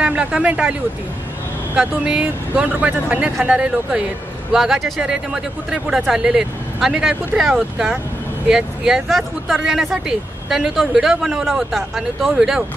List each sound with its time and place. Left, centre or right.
0.0 s speech: centre
1.8 s a man's voice: centre